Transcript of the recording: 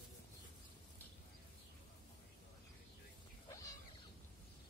(no speech)